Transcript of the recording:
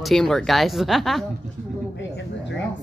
Teamwork, guys. Yeah, just a little bit.